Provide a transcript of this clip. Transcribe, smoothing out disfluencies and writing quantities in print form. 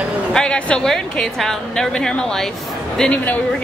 All right guys, so we're in K-Town. Never been here in my life. Didn't even know we were